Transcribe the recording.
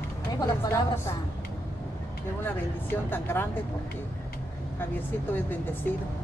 Dejo las palabras a... De una bendición tan grande porque Javiercito es bendecido.